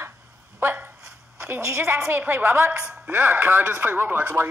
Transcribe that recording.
What? Did you just ask me to play Roblox? Yeah, can I just play Roblox while